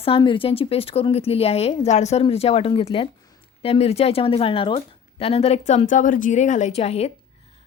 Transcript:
6 मिरच्यांची पेस्ट करून घेतलेली आहे, जाडसर मिरच्या वाटून घेतल्या आहेत, त्या मिरच्या याच्यामध्ये घालणार आहोत. त्यानंतर एक चमचाभर जिरे घालायचे आहेत.